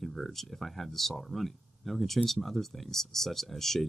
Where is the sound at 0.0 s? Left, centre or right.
Centre.